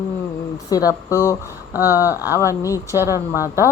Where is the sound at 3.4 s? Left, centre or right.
Centre.